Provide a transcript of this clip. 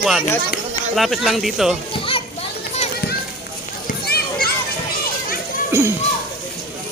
1. Malapit lang dito.